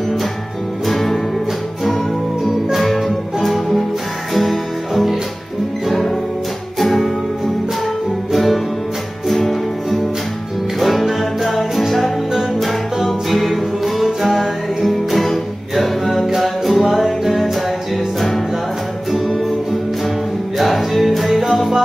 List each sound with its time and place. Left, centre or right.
0.8 s music: centre
2.4 s music: centre
6.8 s music: centre
20.5 s music: centre